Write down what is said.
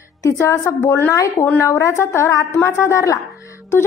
तिचं असं बोलणं ऐकून नवऱ्याचा तर आत्माचा धरला. तुझ्या.